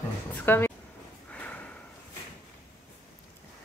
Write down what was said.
つかみ。